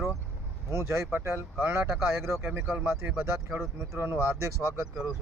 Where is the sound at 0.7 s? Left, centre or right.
Right.